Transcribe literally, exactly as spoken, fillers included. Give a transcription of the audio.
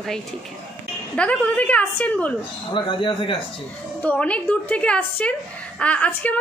ভাই, ঠিক। দাদা, কোথা থেকে আসছেন বলুন? আমরা গাদিয়া থেকে আসছি। তো অনেক দূর থেকে আসছেন। আজকে।